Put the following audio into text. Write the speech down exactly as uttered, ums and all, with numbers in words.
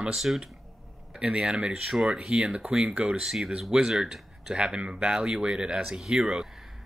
Suit. In the animated short, he and the queen go to see this wizard to have him evaluated as a hero.